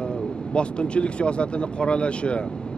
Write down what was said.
Bosqinchilik siyosatini qoralashi.